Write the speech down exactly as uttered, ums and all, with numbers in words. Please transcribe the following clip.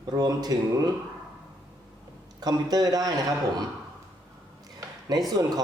รวมถึง คอมพิวเตอร์ได้นะครับผม ในส่วนของ